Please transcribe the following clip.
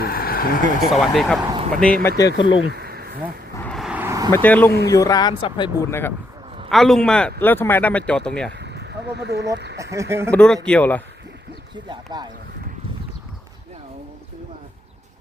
สวัสดีครับ วันนี้มาเจอคุณลุง มาเจอลุงอยู่ร้านซับไพบูลย์นะครับ เอาลุงมาแล้วทำไมได้มาจอดตรงเนี้ย เขาก็มาดูรถ มาดูรถเกี่ยวเหรอ คิดอยากได้เนี่ยเอาซื้อมา